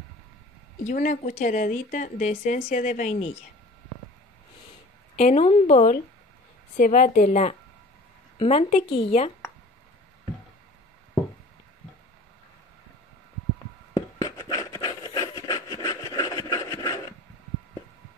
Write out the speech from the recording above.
y una cucharadita de esencia de vainilla. En un bol se bate la mantequilla.